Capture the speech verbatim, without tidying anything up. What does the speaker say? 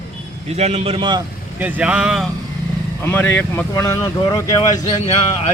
બીજા નંબરમાં કે જ્યાં અમારે એક મકવાણાનો ઢોરો કહેવાય છે, ત્યાં.